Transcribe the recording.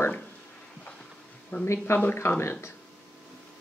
Or make public comment?